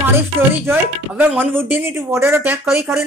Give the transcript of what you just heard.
મારી સ્ટોરી જોઈ. હવે મન બુદ્ધિની તું બોર્ડરો ટેગ કરી કરીને.